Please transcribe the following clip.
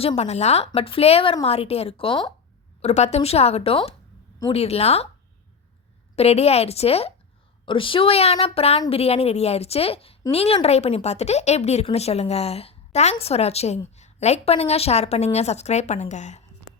பண்ணலாம், but flavour மாறிட்டே இருக்கும். ஒரு 10 நிமிஷம் ஆகட்டும், மூடிடலாம். இப்போ ரெடி ஆயிடுச்சு. ஒரு சுவையான பிரான் பிரியாணி ரெடி ஆயிடுச்சு. நீங்களும் ட்ரை பண்ணி பார்த்துட்டு எப்படி இருக்குன்னு சொல்லுங்கள். Thanks for வாட்சிங். லைக் பண்ணுங்கள், ஷேர் பண்ணுங்கள், சப்ஸ்கிரைப் பண்ணுங்கள்.